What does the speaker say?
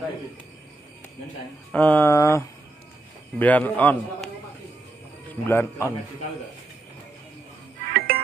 9 on. 9 on.